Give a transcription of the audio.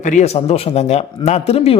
பெரிய சந்தோஷம் தாங்க. நான் திரும்பி.